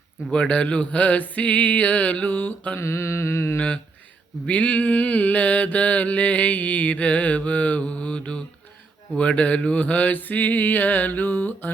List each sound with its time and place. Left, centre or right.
0.3 s mantra: centre
2.7 s mantra: left
4.4 s mantra: left